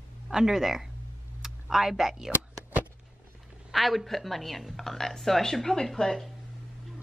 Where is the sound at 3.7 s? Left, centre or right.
Centre.